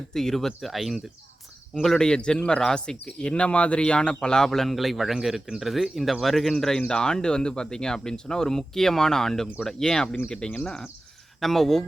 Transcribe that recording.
25 உங்களுடைய ஜென்ம ராசிக்கு என்ன மாதிரியான பலாபலன்களை வழங்க இருக்கின்றது இந்த வருகின்ற இந்த ஆண்டு வந்து பார்த்திங்க அப்படின்னு சொன்னால் ஒரு முக்கியமான ஆண்டும் கூட. ஏன் அப்படின்னு கேட்டிங்கன்னா, நம்ம